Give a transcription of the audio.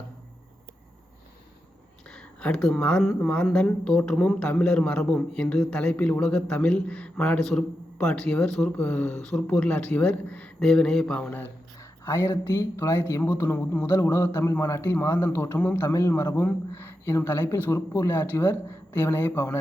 அடுத்து மாந்தன் தோற்றமும் தமிழர் மரபும் என்று தலைப்பில் உலகத் தமிழ் மாநாட்டை சொற்பொருளாற்றியவர் தேவநேய பாவாணர். 1981 முதல் உலகத் தமிழ் மாநாட்டில் மாந்தன் தோற்றமும் தமிழ் மரபும் எனும் தலைப்பில் சொற்பொருளாற்றியவர் தேவநேய பாவாணர்.